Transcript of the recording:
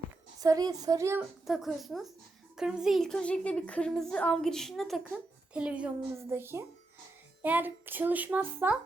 Sarıyı sarıya takıyorsunuz. Kırmızıyı ilk öncelikle bir kırmızı av girişine takın televizyonunuzdaki. Eğer çalışmazsa.